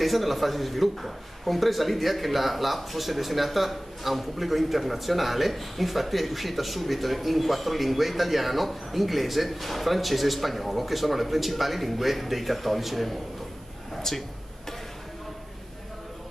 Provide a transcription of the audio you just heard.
Nella fase di sviluppo, compresa l'idea che l'app fosse destinata a un pubblico internazionale. Infatti è uscita subito in quattro lingue: italiano, inglese, francese e spagnolo, che sono le principali lingue dei cattolici nel mondo. Sì.